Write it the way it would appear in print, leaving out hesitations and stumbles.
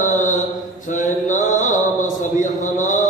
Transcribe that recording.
فإن مصابيحنا.